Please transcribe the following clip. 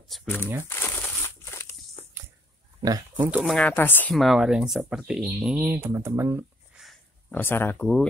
sebelumnya. Nah, untuk mengatasi mawar yang seperti ini, teman-teman nggak usah ragu.